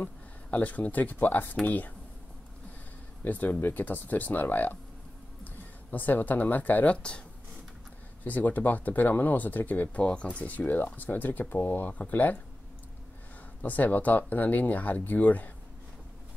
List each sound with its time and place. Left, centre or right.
0.0 s speech: left
3.3 s speech: left
7.0 s speech: centre
8.2 s speech: left
9.9 s speech: centre
13.6 s speech: left